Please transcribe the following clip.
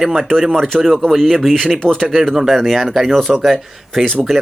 മറ്റോരും മറിച്ചോരും ഒക്കെ വലിയ ഭീഷണി പോസ്റ്റൊക്കെ ഇടുന്നുണ്ടായിരുന്നു. ഞാൻ കഴിഞ്ഞ ദിവസമൊക്കെ ഫേസ്ബുക്കിലൊക്കെ.